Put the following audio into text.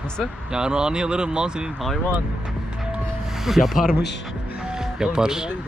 Nasıl? Yarrağını yalarım lan senin hayvan. Yaparmış. Yapar.